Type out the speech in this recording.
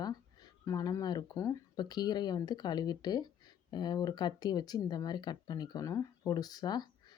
மணமாக இருக்கும். இப்போ கீரையை வந்து கழுவிட்டு ஒரு கத்தி வச்சு இந்த மாதிரி கட் பண்ணிக்கணும் பொடுசாக.